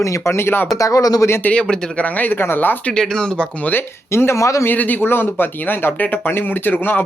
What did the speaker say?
நீங்கள் பண்ணிக்கலாம். அப்போ தகவல் வந்து பார்த்தீங்கன்னா தெரியப்படுத்திருக்காங்க. இதுக்கான லாஸ்ட் டேட்டுன்னு வந்து பார்க்கும்போது இந்த மாதம் இறுதிக்குள்ளே வந்து பார்த்தீங்கன்னா இந்த அப்டேட்டை பண்ணி முடிச்சிருக்கணும்.